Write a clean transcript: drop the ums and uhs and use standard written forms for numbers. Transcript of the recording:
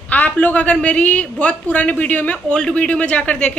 आप लोग अगर मेरी बहुत पुराने वीडियो में, ओल्ड वीडियो में जाकर देखें।